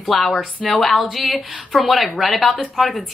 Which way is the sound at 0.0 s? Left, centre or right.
Centre.